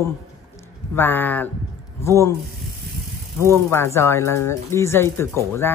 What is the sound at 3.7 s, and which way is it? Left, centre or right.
Speech, centre.